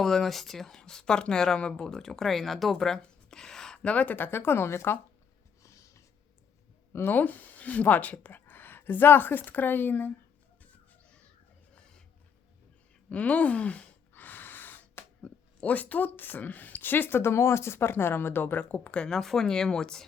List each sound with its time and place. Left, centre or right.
0.0 s speech: centre
3.8 s speech: left
5.6 s snort: left
7.1 s speech: left
13.1 s speech: left
14.1 s gasp: left
15.2 s speech: left
18.7 s speech: left